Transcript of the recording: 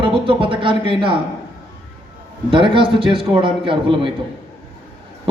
ప్రభుత్వ పథకానికైనా దరఖాస్తు చేసుకోవడానికి అర్హులమవుతాం.